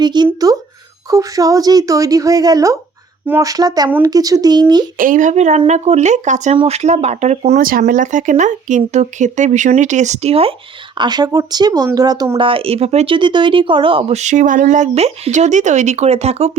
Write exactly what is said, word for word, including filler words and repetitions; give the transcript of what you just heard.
কিন্তু খুব সহজেই তৈরি হয়ে গেল। মশলা তেমন কিছু দিইনি। এইভাবে রান্না করলে কাঁচা মশলা বাটার কোনো ঝামেলা থাকে না, কিন্তু খেতে ভীষণই টেস্টি হয়। আশা করছি বন্ধুরা তোমরা এইভাবে যদি তৈরি করো অবশ্যই ভালো লাগবে। যদি তৈরি করে থাকো।